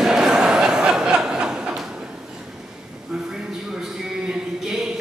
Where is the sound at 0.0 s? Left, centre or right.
Centre.